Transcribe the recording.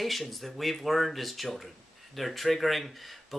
That we've learned as children. They're triggering